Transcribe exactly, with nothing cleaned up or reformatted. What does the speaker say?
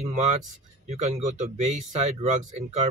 Mats, you can go to Bayside Rugs and Carpets.